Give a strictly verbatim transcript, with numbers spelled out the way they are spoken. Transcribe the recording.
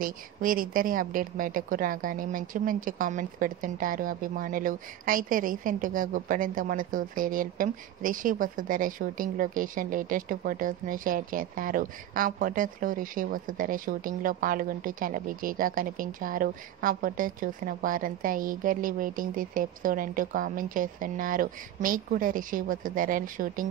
వీరిద్దరి అప్డేట్స్ బయటకు రాగానే మంచి మంచి కామెంట్స్ పెడుతుంటారు అభిమానులు. అయితే రీసెంట్గా Guppedantha Manasu serial fame Rishi Vasudhara shooting location latest ఫొటోస్ను share చేశారు. ఆ ఫొటోస్లో రిషి వసుధర షూటింగ్లో పాల్గొంటూ చాలా బిజీగా కనిపించారు. ఆ ఫొటోస్ చూసిన వారంతా eagerly waiting this episode అంటూ కామెంట్ చేస్తున్నారు. మీకు కూడా రిషి వసుధర షూటింగ్.